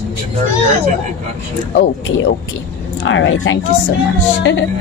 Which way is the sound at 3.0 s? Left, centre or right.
Left.